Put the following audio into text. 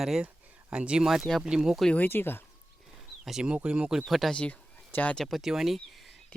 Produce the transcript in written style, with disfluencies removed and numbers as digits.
आहे. आणि जी माती आपली मोकळी व्हायची का, अशी मोकळी मोकळी फट अशी चहाच्या पत्तीवाणी. ती.